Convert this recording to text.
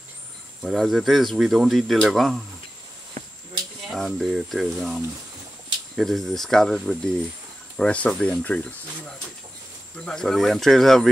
But as it is, we don't eat the liver, and it is discarded with the rest of the entrails. So the entrails have